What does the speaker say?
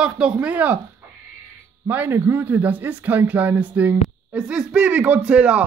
Macht noch mehr! Meine Güte, das ist kein kleines Ding. Es ist Baby Godzilla!